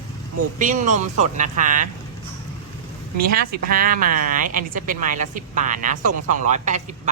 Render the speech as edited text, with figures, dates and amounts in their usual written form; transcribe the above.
หมูปิ้งนมสดนะคะ มี 55 ไม้ อันนี้จะเป็นไม้ละ 10 บาทนะ ส่ง 280 บาท.